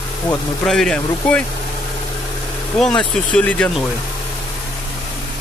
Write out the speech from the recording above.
Вот мы проверяем рукой. Полностью все ледяное.